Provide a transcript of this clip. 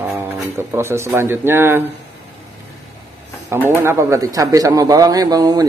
Untuk proses selanjutnya, Bang Mumun apa berarti cabai sama bawang ya Bang Mumun?